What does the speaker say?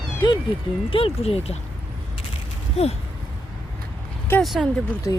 Gel bebeğim, gel buraya gel. Heh. Gel sen de burada.